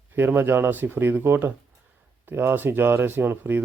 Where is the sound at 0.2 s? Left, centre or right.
Right.